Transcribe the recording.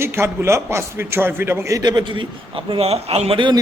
এই খাটগুলা 5 fit 6 fit এবং এই টাইপের যদি আপনারা আলমারিও।